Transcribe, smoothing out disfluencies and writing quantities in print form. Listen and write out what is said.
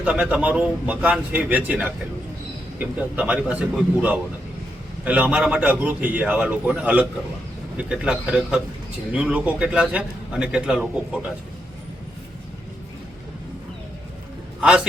તમે તમારું મકાન છે એ વેચી નાખેલું છે, કેમ કે તમારી પાસે કોઈ પુરાવો નથી. એટલે અમારા માટે અઘરું થઈ જાય આવા લોકોને અલગ કરવા કે કેટલા ખરેખર જેન્યુન લોકો કેટલા છે અને કેટલા લોકો ખોટા છે. આ.